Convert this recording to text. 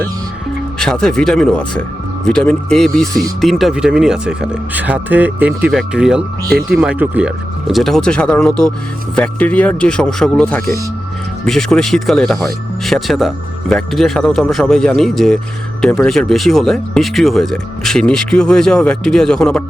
সাথে ভিটামিনও আছে, vitamin A, B, C তিনটা ভিটামিনই আছে এখানে। সাথে অ্যান্টিব্যাকটেরিয়াল, অ্যান্টিমাইক্রোক্লিয়ার, যেটা হচ্ছে সাধারণত ব্যাকটেরিয়ার যে সমস্যাগুলো থাকে, বিশেষ করে শীতকালে এটা হয়, স্যাঁতস্যাঁতা ব্যাকটেরিয়া সাধারণত আমরা সবাই জানি যে টেম্পারেচার বেশি হলে নিষ্ক্রিয় হয়ে যায়। সেই নিষ্ক্রিয় হয়ে যাওয়া ব্যাকটেরিয়া যখন আবার